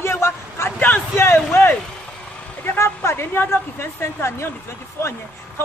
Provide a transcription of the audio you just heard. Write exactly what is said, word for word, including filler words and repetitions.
Ayé wa, ká dance ẹ̀ away. Ẹ jẹ́ ká pàdé ní Adok Event Center ní on the twenty four yẹn. Ká.